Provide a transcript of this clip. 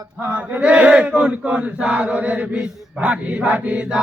রে কোন কোন সাগরের বিষ ভাটি ভাটি।